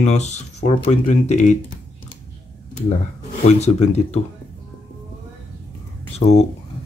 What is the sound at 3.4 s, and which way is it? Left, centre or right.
Speech, left.